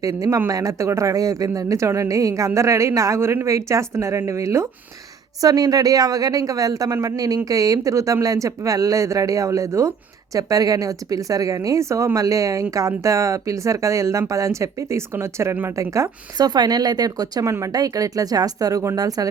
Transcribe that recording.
అయిపోయింది. మా మేనత్త కూడా రెడీ అయిపోయిందండి చూడండి. ఇంకా అందరు రెడీ, నా గురించి వెయిట్ చేస్తున్నారండి వీళ్ళు. సో నేను రెడీ అవ్వగానే ఇంకా వెళ్తామన్నమాట. నేను ఇంకా ఏం తిరుగుతాంలే అని చెప్పి వెళ్ళలేదు, రెడీ అవ్వలేదు. చెప్పారు కానీ వచ్చి పిలిచారు కానీ, సో మళ్ళీ ఇంకా అంత పిలిచారు కదా వెళ్దాం పద అని చెప్పి తీసుకుని వచ్చారనమాట. ఇంకా సో ఫైనల్ అయితే ఇక్కడికి వచ్చామన్నమాట. ఇక్కడ ఇట్లా చేస్తారు గుండాల.